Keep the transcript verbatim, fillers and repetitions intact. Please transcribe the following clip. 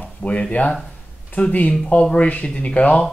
뭐에 대한? To the impoverished니까요.